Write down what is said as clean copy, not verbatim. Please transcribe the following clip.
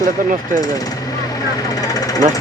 তো নষ্ট হয়ে যাবে। নষ্ট।